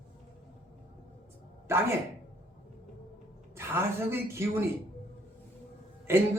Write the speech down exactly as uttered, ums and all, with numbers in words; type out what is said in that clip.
땅에 자석의 기운이.